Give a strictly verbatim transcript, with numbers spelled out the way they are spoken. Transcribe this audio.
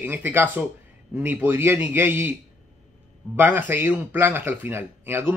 En este caso, ni Poirier ni Gaethje van a seguir un plan hasta el final. En algún